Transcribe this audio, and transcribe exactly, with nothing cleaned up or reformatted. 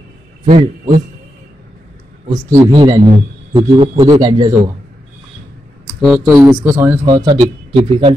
फिर उस उसकी भी वैल्यू, क्योंकि वो खुद एक एड्रेस होगा। तो दोस्तों इसको समझना थोड़ा सा डिफिकल्ट।